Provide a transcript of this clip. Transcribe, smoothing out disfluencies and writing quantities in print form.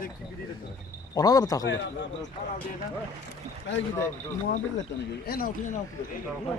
Ona da mı takıldı? Belki de muhabirle tanışıyoruz. En altı en altı.